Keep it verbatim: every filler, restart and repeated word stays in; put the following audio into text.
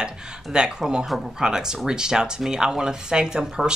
That Kromo Herbal Products reached out to me. I want to thank them personally.